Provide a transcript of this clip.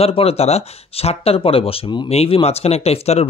তারপরে তারা 7টার পরে বসে, মেবি মাঝখানে একটা ইফতারের।